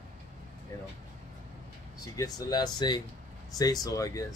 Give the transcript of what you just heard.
You know, she gets the last say so, I guess.